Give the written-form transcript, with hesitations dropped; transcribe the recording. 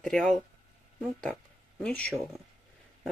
Матеріал, ну так, нічого.